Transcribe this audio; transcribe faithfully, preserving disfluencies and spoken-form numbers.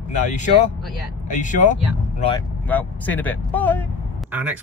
No, you sure? Not yet. Are you sure? Yeah. Right, well, see you in a bit. Bye. Our next